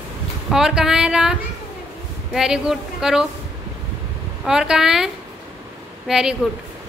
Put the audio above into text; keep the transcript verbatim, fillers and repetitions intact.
और कहाँ है रा? वेरी गुड, करो। और कहाँ है? Very good.